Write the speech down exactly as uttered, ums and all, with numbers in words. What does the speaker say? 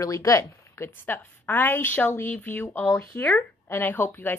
Really good. Good stuff. I shall leave you all here, and I hope you guys